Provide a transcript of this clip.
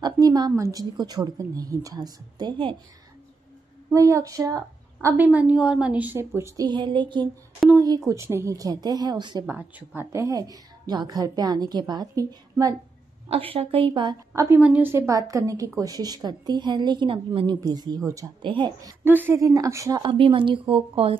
अपनी माँ मंजरी को छोड़कर नहीं जा सकते हैं। वही अक्षरा अभिमन्यु और मनीष से पूछती है, लेकिन दोनों ही कुछ नहीं कहते हैं, उससे बात छुपाते हैं। जहाँ घर पे आने के बाद भी अक्षरा कई बार अभिमन्यु से बात करने की कोशिश करती है, लेकिन अभिमन्यु बिजी हो जाते हैं। दूसरे दिन अक्षरा अभिमन्यु को कॉल।